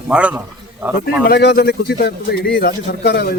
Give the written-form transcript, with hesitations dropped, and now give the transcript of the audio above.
ಮಾಡೋಣ. ಪ್ರತಿ ಮಳೆಗಾಲದಲ್ಲಿ ಕುಸಿತಾ ಇರ್ತದೆ. ಇಡೀ ರಾಜ್ಯ ಸರ್ಕಾರ.